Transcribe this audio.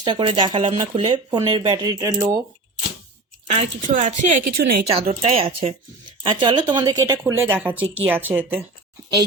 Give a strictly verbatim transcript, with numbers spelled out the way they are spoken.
করে দেখালাম না খুলে, ফোনের ব্যাটারিটা লো। আর কিছু আছে? কিছু নেই, চাদরটাই আছে। আর চলো তোমাদেরকে এটা খুলে দেখাচ্ছি কি আছে এতে। এই।